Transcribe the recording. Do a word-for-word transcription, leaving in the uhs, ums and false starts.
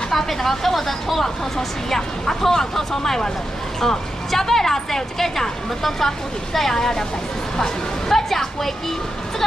八倍的跟我的拖网透抽是一样，啊，拖网透抽卖完了，哦，加倍啦，这我就跟你讲，我们都抓固体，这样要两百四十块，不要吃飞机，这个。